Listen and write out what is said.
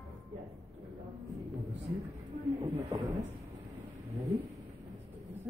Yes. Ready?